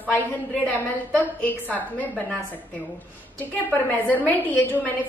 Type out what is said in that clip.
500 ml तक एक साथ में बना सकते हो, ठीक है। पर मेजरमेंट ये जो मैंने